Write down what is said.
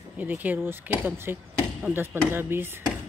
ये देखिए रोज़ के कम से कम 10, 15, 20।